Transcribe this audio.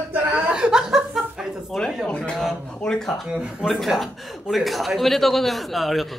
俺か。俺か。俺か。おめでとうございます。ありがとう。